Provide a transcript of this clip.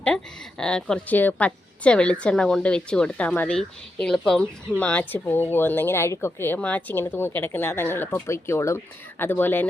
കുറച്ച് പച്ച വെളിച്ചെണ്ണ കൊണ്ട് വെച്ച് കൊടുത്താൽ മതി, എളുപ്പം മാച്ച് പോകുമെന്ന്. ഇങ്ങനെ അഴുക്കൊക്കെ മാച്ചിങ്ങനെ തൂങ്ങിക്കിടക്കുന്ന അതങ്ങ് എളുപ്പം പൊയ്ക്കോളും. അതുപോലെ തന്നെ.